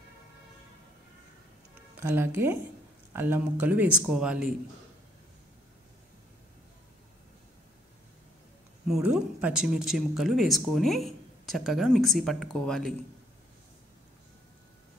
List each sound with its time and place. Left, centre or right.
2.0 s speech: centre
8.8 s speech: centre